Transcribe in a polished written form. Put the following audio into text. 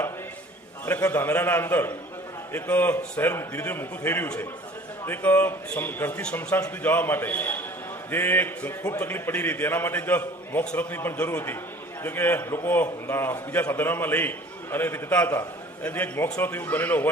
ખરેખર ધાનેરાના અંદર એક શહેર ધીરે ધીરે મોટું થઈ રહ્યું છે, તો એક ઘરથી સ્મશાન સુધી જવા માટે જે ખૂબ તકલીફ પડી રહી હતી, એના માટે જ મોક્ષ રથની પણ જરૂર હતી. જો કે લોકો બીજા સાધનોમાં લઈ અને તે જતા હતા, અને જે એક મોક્ષ રથ એવું બનેલો હોય.